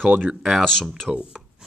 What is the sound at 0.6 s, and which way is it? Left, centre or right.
Speech, centre.